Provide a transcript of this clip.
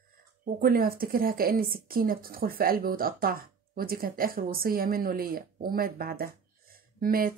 وكل ما افتكرها كأن سكينة بتدخل في قلبي وتقطعها. ودي كانت آخر وصية منه ليا، ومات بعدها. مات.